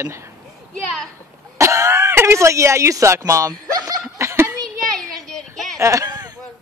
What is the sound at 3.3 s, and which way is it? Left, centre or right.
Snicker, right.